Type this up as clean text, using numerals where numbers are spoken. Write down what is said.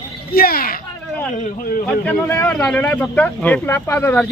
95 ला व्यवहार झालेला आहे फक्त 1,05,000.